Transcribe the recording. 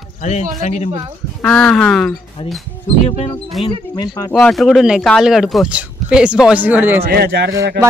అదే సంగీ టెంపుల్. ఆహా. అది చూపియకపోయాను main part. Water కూడా ఉన్నాయి, కాళ్ళు కడుక్కోవచ్చు, ఫేస్ వాష్ కూడా చేసుకోవచ్చు. జాగ్రత్త.